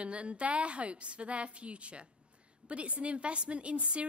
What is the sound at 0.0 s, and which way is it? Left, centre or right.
A woman's voice, right.